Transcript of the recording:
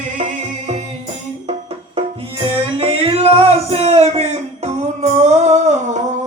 ఏ లీలా సేవింతునో.